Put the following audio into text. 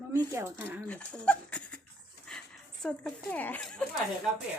บ่มีแก้วค่ะ เอาหน่อย สดกาแฟ ว่าเถอะกาแฟ